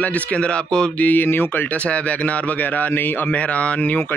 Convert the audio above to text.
जिसके अंदर आपको ये न्यू कल्टस है, वैगनार वगैरह, नई मेहरान, न्यू।